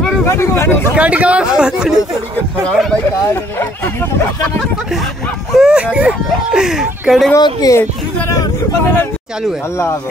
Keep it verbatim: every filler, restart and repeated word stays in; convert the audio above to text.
Cut गया। फरहान भाई कहाँ है? कट गो केक। चालू है। अल्लाह।